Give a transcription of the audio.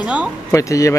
¿No? Pues te lleva.